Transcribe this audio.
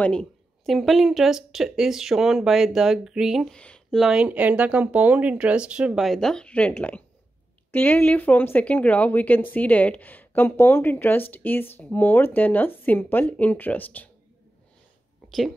Money. Simple interest is shown by the green line and the compound interest by the red line. Clearly from second graph we can see that compound interest is more than a simple interest. Okay.